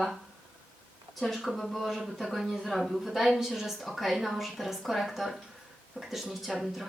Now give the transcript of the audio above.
Ciężko by było, żeby tego nie zrobił. Wydaje mi się, że jest ok. Nałożę teraz korektor. Faktycznie chciałabym trochę.